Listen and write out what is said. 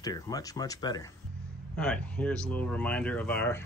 Much, much better. All right, here's a little reminder of our